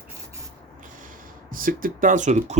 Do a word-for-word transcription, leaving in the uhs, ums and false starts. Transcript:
Sıktıktan sonra